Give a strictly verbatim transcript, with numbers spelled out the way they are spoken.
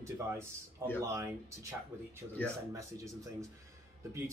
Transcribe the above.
Device online to chat with each other Yeah. and send messages and things. The beauty